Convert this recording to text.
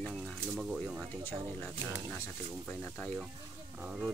Nang lumago yung ating channel at nasa tagumpay na tayo. Road.